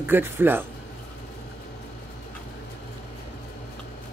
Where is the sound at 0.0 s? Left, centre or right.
Centre.